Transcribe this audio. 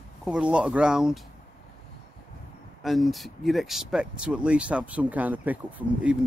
Covered a lot of ground, and you'd expect to at least have some kind of pickup from even